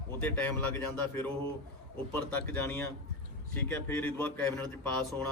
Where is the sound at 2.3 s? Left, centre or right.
Centre.